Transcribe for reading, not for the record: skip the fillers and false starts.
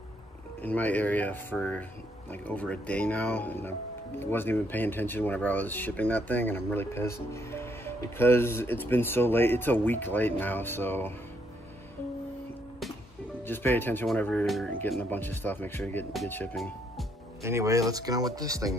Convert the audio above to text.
In my area for like over a day now, and I wasn't even paying attention whenever I was shipping that thing, and I'm really pissed because it's been so late. It's a week late now, so just pay attention whenever you're getting a bunch of stuff. Make sure you get good shipping. Anyway, let's get on with this thing.